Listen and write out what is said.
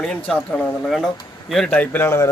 Onion ചാർട്ടാണ് വന്നുള്ളത്. കണ്ടോ, ഈ ഒരു ടൈപ്പിലാണ് വരുന്നത്.